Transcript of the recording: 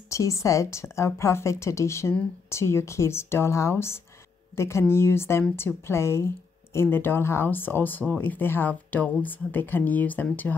Tea set are a perfect addition to your kids' dollhouse. They can use them to play in the dollhouse. Also, if they have dolls, they can use them to